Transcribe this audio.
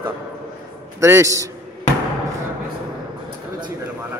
3.